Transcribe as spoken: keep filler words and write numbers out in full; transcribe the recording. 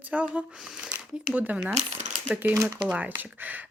Цього. І буде в нас такий Миколайчик.